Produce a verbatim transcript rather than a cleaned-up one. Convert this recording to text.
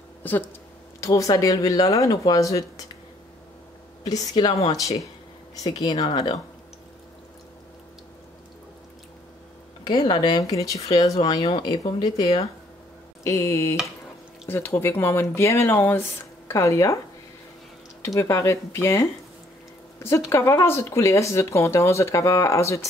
Je trouve ça de l'huile là, là, nous pouvons ajouter plus que la moitié, ce qui est dans là-dedans. Ok, là-dedans, qui est frire oignons et pommes de terre. Et je trouve comment on bien mélange kalia. Tout peut paraître bien. Vous êtes capable d'ajouter couleur si vous êtes content, vous êtes capable d'ajouter.